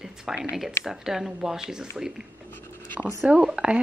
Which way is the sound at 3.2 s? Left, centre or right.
Right.